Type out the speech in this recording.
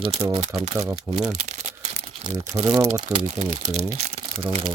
이것저것 담다가 보면 저렴한 것들이 좀 있거든요. 그런 거.